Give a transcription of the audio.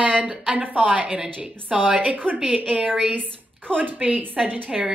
And a fire energy. So it could be Aries, could be Sagittarius.